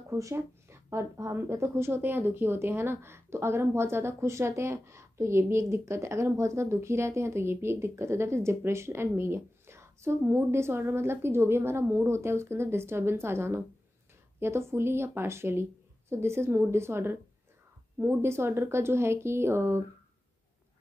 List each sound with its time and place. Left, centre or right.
0.1 s a woman's voice: right